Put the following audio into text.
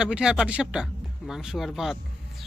পিঠে আর পাটিসাপটা, মাংস আর ভাত।